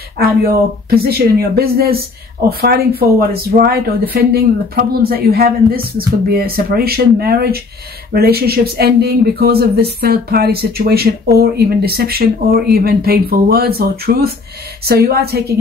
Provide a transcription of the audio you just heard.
your position in your business, or fighting for what is right, or defending the problems that you have in this. This could be a separation, marriage, relationships ending because of this third party situation, or even deception, or even painful words or truth. So you are taking